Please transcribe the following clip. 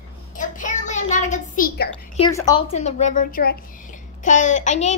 Apparently, I'm not a good seeker. Here's Alton the River Dragon. Cause I named